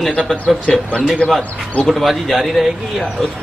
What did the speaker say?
नेता प्रतिपक्ष बनने के बाद वो गुटबाजी जारी रहेगी या उस?